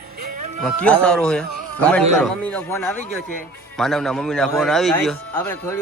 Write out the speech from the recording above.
એમાં કયો સારો છે, કમેન્ટ કરો. મમ્મીનો ફોન આવી ગયો છે. માનવના મમ્મીના ફોન આવી ગયો. આપણે થોડી.